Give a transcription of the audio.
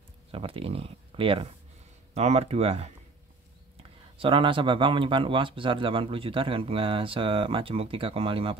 Seperti ini. Clear. Nomor 2. Seorang nasabah bank menyimpan uang sebesar 80 juta dengan bunga semajemuk 3,5%